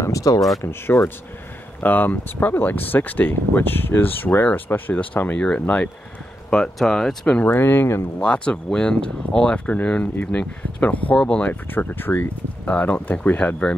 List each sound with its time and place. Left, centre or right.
0.0 s speech: left
0.6 s speech: left
1.8 s speech: left
5.4 s speech: centre
7.3 s speech: left
8.2 s speech: centre
9.8 s speech: left
11.1 s speech: centre
11.4 s speech: left
12.6 s speech: left